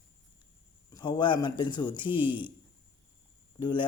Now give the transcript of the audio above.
เพราะว่ามันเป็นสูตรที่ ดูแล้ว